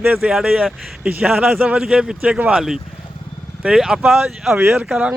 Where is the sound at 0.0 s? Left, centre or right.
Right.